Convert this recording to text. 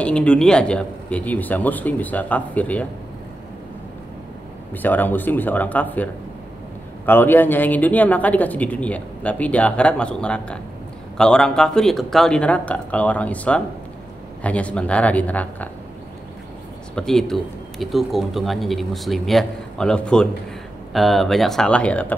Ingin dunia aja, jadi bisa muslim, bisa kafir ya. Bisa orang muslim, bisa orang kafir. Kalau dia hanya ingin dunia, maka dikasih di dunia, tapi di akhirat masuk neraka. Kalau orang kafir ya kekal di neraka. Kalau orang Islam hanya sementara di neraka. Seperti itu. Itu keuntungannya jadi muslim ya. Walaupun banyak salah ya, tetap.